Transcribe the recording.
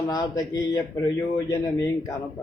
నాటకీయ ప్రయోజనమేం కనపడదు.